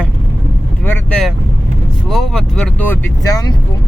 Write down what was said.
Тверде слово, тверду обіцянку.